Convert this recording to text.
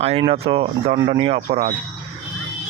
আইনত দণ্ডনীয় অপরাধ।